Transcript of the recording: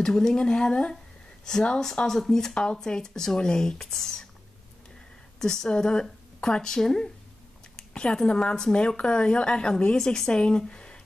Bedoelingen hebben, zelfs als het niet altijd zo lijkt. Dus de Kwa Chin gaat in de maand mei ook heel erg aanwezig zijn.